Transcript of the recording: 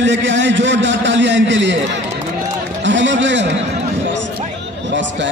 लेके आए, जोरदार तालियां इनके लिए। अहमदनगर। First time.